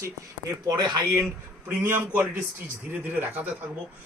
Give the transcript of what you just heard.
এরপরে high end premium কোয়ালিটির stitch ধীরে ধীরে দেখাতে থাকবো।